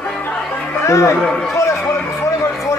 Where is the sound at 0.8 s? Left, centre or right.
Left.